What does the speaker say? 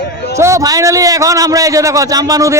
So finally এখন আমরা এই যে দেখো চাম্পা নদী।